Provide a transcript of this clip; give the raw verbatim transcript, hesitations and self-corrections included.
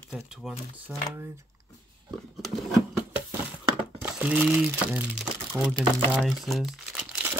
That to one side. Sleeves and golden dices.